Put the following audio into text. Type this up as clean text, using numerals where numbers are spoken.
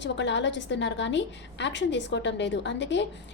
ఒకళ్ళు ఆలోచిస్తున్నారు కానీ యాక్షన్ తీసుకోవటం లేదు. అందుకే.